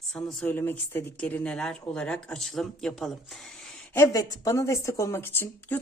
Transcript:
Sana söylemek istedikleri neler olarak açılım yapalım. Evet, bana destek olmak için